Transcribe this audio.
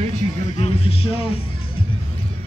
She's going to give us a show.